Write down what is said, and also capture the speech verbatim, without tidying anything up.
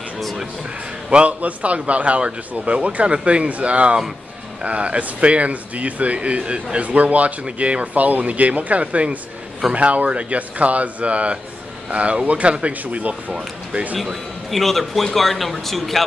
Absolutely. Well, let's talk about Howard just a little bit. What kind of things, um, uh, as fans, do you think, as we're watching the game or following the game, what kind of things from Howard, I guess, cause, uh, uh, what kind of things should we look for, basically? You, you know, their point guard, number two, Cal.